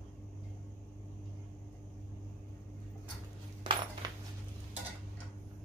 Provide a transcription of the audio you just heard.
(no speech)